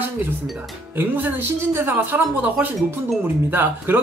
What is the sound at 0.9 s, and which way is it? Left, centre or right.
Speech, right.